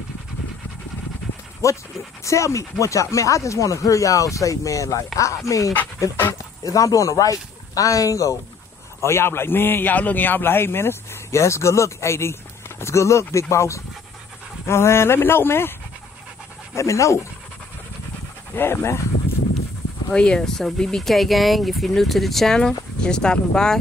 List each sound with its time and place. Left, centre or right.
1.6 s speech: left
9.0 s a man's voice: left
16.7 s speech: left
18.5 s a man's voice: left
20.1 s speech: centre